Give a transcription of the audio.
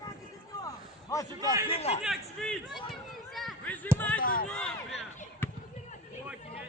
Носика, сильно. Пеняк, швидше! Вижимай до нього прям!